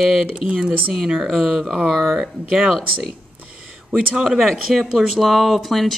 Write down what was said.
In the center of our galaxy. We talked about Kepler's law of planetary.